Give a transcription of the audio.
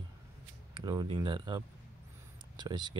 Loading that up. So it's